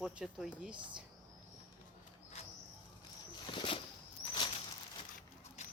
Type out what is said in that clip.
Хоче, то їсть.